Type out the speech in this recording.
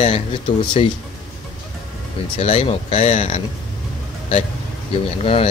Retouch, mình sẽ lấy một cái ảnh đây, dùng ảnh của nó.